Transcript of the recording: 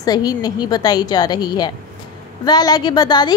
सही नहीं बताई जा रही है। आगे बता दें।